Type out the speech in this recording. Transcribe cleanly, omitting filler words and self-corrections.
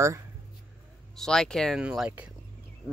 So I can, like,